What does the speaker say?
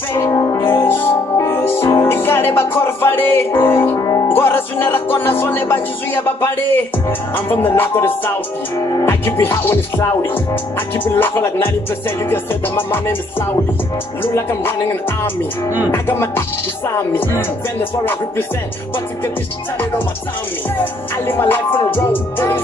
Yes. Ndi kale vha khorofale ngori zwine ra kona zwone vhanzhi zwi ya vha bale. I'm from the north or the south. I keep it hot when it's cloudy. I keep it local like 90%. You can say that my name is Cloudy. Look like I'm running an army. I got my beside me. Then that's what I represent. But to get this shit on my tummy. I live my life on the road.